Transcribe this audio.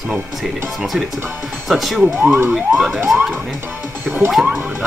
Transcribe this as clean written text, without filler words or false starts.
そのせいで、そのせいでっつうか。さあ、中国行ったね、さっきはね。で、こう来たね。